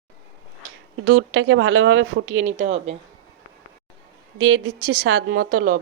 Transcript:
দুধটাকে ভালোভাবে ফুটিয়ে নিতে হবে। দিয়ে দিচ্ছি স্বাদ মতো লবণ।